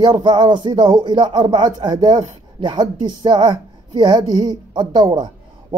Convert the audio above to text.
يرفع رصيده إلى 4 أهداف لحد الساعة في هذه الدورة.